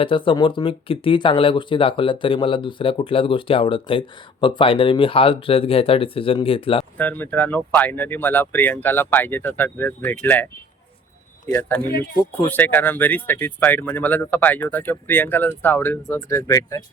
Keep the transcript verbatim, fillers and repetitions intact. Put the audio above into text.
त्याच्यासमोर तुम्ही कितीही चांगल्या गोष्टी दाखवल्यात तरी मला दुसऱ्या कुठल्याच गोष्टी आवडत नाहीत. मग फायनली मी हाच ड्रेस घ्यायचा डिसिजन घेतला. तर मित्रांनो, फायनली मला प्रियंकाला पाहिजे तसा ड्रेस भेटलाय. येस, आणि मी खूप खुश आहे कारण व्हेरी सॅटिस्फाईड. म्हणजे मला जसं पाहिजे होता किंवा प्रियंकाला जसं आवडेल तसंच ड्रेस भेटलाय.